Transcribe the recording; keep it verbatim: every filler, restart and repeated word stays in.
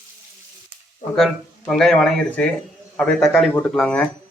மக்கள், வெங்காயம் வணங்கிருச்சு. அப்படியே தக்காளி போட்டுக்கலாங்க.